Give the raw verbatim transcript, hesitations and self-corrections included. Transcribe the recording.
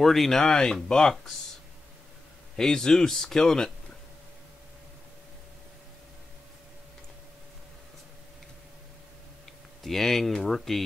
forty-nine bucks. Jesus killing it. Dieng rookie.